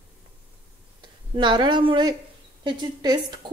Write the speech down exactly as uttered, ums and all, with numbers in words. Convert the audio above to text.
नारळामुळे ह्याची टेस्ट खूप.